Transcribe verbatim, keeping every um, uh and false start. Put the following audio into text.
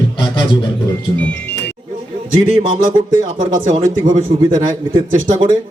টাকা জোগাড় করার জন্য। জিডি মামলা করতে আপনার কাছে অনৈতিকভাবে সুবিধা নেয়- নিতে চেষ্টা করে।